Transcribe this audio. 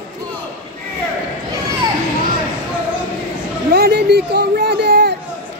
Run it, Nico, run it!